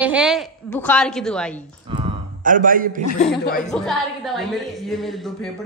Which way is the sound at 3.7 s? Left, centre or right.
Centre.